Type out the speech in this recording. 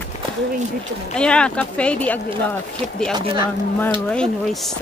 Ayan, Cafe de Aguilar, Cape de Aguilar Marine Resort.